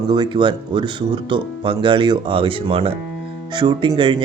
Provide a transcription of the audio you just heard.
പങ്കുവയ്ക്കുവാൻ ഒരു സുഹൃത്തോ പങ്കാളിയോ ആവശ്യമാണ്. ഷൂട്ടിംഗ് കഴിഞ്ഞ.